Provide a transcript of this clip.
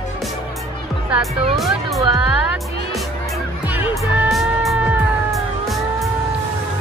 1, 2, 3.